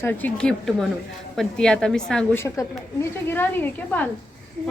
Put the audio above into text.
Gift म्हणून, पण ती आता मी सांगू शकत नाही. नीचे गिरा रही है क्या बाल?